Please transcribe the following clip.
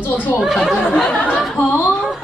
做错款。哦。